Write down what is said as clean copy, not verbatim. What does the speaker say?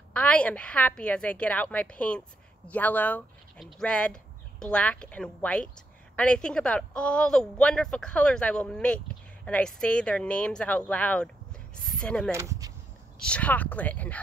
I am happy as I get out my paints, yellow and red, black and white, and I think about all the wonderful colors I will make, and I say their names out loud. Cinnamon, chocolate, and